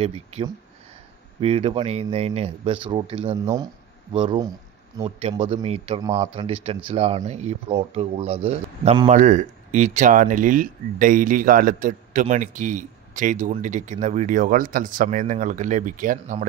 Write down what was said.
ലഭിക്കും. വീട് പണിയുന്നതിന് ബസ് റൂട്ടിൽ നിന്നും വെറും 150 മീറ്റർ മാത്രം ഡിസ്റ്റൻസിലാണ് ഈ പ്ലോട്ട് ഉള്ളത്. നമ്മൾ ഈ ചാനലിൽ ഡെയിലി കാലത്ത് 8 മണിക്ക് ചെയ്തുകൊണ്ടിരിക്കുന്ന വീഡിയോകൾ തത്സമയം നിങ്ങൾക്ക് ലഭിക്കാൻ നമ്മുടെ